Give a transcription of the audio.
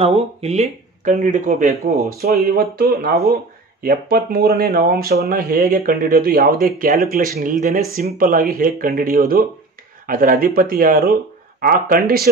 ನಾವು ಇಲ್ಲಿ ಕಂಡುಹಿಡ್ಕೋಬೇಕು. ಸೊ ಇವತ್ತು ನಾವು 73ನೇ ನವಾಂಶವನ್ನು ಹೇಗೆ ಕಂಡುಹಿಡಿಯೋದು, ಯಾವುದೇ ಕ್ಯಾಲ್ಕುಲೇಷನ್ ಇಲ್ಲದೇ ಸಿಂಪಲ್ ಆಗಿ ಹೇಗೆ ಕಂಡುಹಿಡಿಯೋದು, ಅದರ ಅಧಿಪತಿ ಯಾರು, ಆ ಕಂಡೀಷನ್.